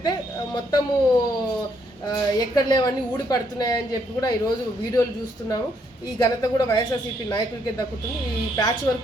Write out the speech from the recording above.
మొత్తము ఎక్కడ లేవన్నీ ఊడి పడుతున్నాయని చెప్పి కూడా ఈరోజు వీడియోలు చూస్తున్నాము. ఈ ఘనత కూడా వైఎస్ఆర్సీపీ నాయకులకే దక్కుతుంది. ఈ ప్యాచ్ వర్క్.